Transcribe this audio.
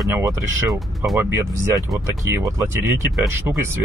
Вот решил в обед взять вот такие вот лотерейки, 5 штук из